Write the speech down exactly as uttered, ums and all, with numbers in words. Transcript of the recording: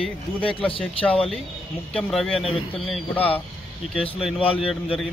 దూదేకుల షేక్షావలి, ముఖ్యం రవి అనే వ్యక్తుల్ని కూడా ఈ కేసులో ఇన్వాల్వ్ చేయడం జరిగింది.